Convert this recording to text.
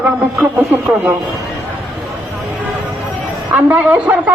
এবং বিক্ষোভ মিছিল করব। আমরা এই সরকার।